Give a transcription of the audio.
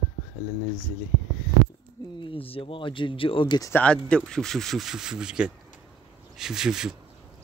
خلينا ننزله. الزواج الجوقة تتعدى. شوف شوف شوف شوف شوف إيش قد، شوف شوف شوف.